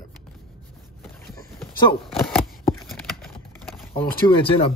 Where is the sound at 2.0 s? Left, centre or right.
Centre.